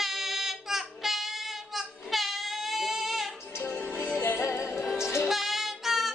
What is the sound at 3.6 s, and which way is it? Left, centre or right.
Music, left.